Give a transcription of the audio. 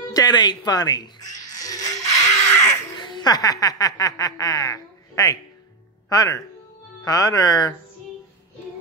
That ain't funny. Hey, Hunter. Hunter.